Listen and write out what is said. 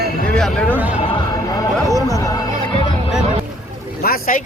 మా.